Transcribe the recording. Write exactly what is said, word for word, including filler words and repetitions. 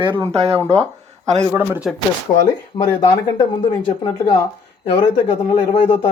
పేర్లు ఉంటాయా ఉండవా అనేది కూడా మీరు చెక్ చేసుకోవాలి. మరి దానికంటే ముందు నేను చెప్పినట్లుగా ఎవరైతే గత నెల ఇరవై ఐదో తారీఖు.